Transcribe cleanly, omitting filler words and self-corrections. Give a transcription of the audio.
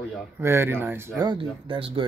Very nice. Yeah, that's good.